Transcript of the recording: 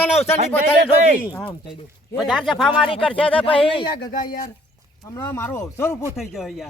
અવસરની પથારી ઠોકી. હા, સમજાઈ દઉં. વધારે જફામારી કરશે તો પછી. યાર ગગા યાર, હમણાં મારો અવસર ઊભો થઈ ગયો યાર.